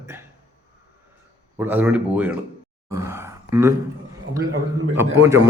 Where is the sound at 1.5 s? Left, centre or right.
Centre.